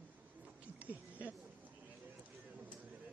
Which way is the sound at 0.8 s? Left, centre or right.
Centre.